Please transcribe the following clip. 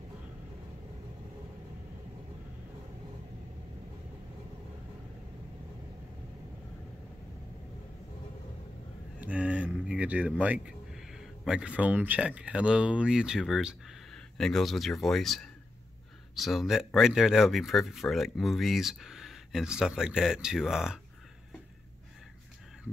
And then you can do the microphone check. Hello, YouTubers. And it goes with your voice. So that right there, that would be perfect for like movies and stuff like that to